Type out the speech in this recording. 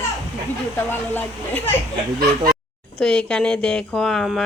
ভিডিওটা ভালো লাগলে। ভিডিওটা। তো এখানে দেখো আমার।